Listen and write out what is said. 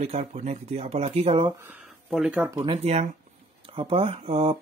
Polikarbonat gitu ya. Apalagi kalau polikarbonat yang apa